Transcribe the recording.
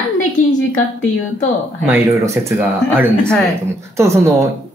なんで禁止かっていうと、まあいろいろ説があるんですけれども、ただその、